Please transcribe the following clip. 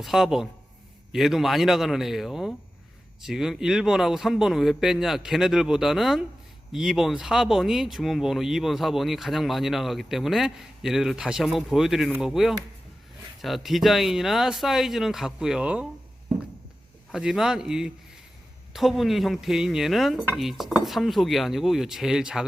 4번 얘도 많이 나가는 애예요. 지금 1번하고 3번은 왜 뺐냐? 걔네들보다는 2번, 4번이 주문번호 2번, 4번이 가장 많이 나가기 때문에 얘네들을 다시 한번 보여드리는 거고요. 자, 디자인이나 사이즈는 같고요. 하지만 이 터분인 형태인 얘는 이 3속이 아니고 요 제일 작은.